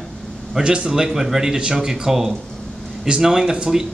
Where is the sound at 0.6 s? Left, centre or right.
Right.